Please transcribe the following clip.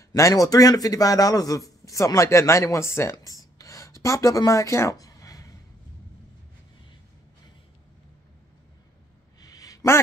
91, $355 or something like that, 91 cents. It's popped up in my account. My